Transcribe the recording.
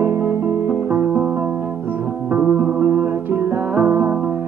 Giọt mưa trên lá.